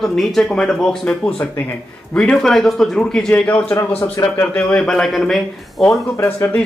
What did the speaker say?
तो नीचे comment box में पूछ सकते हैं। वीडियो को लाइक दोस्तों जरूर कीजिएगा और चैनल को सब्सक्राइब करते हुए बेल आइकन में ऑल को प्रेस कर दीजिए।